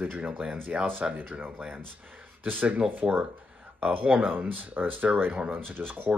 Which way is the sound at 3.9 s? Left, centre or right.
Right.